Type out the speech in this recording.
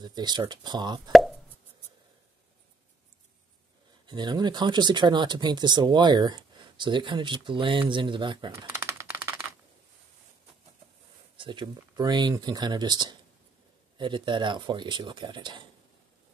That they start to pop. And then I'm going to consciously try not to paint this little wire so that it kind of just blends into the background, so that your brain can kind of just edit that out for you as you look at it.